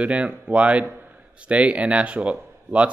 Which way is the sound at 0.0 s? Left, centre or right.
Right.